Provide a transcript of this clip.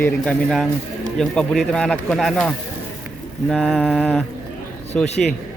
Rin kami ng yung paborito ng anak ko na ano na sushi.